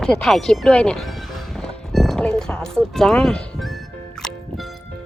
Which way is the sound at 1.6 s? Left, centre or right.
Centre.